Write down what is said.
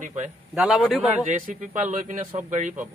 পায়। ডালা বডিও পাব। JCB পৰা লৈ পিনে চব গাড়ী পাব।